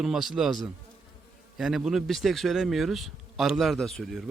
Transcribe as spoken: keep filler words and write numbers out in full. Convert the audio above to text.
Olması lazım. Yani bunu biz tek söylemiyoruz, arılar da söylüyor.